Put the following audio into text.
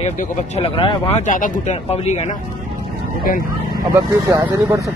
अब देखो अच्छा लग रहा है, वहाँ ज्यादा घुटन पब्लिक है ना, घुटन। अब फिर यहाँ से नहीं बढ़ सकते।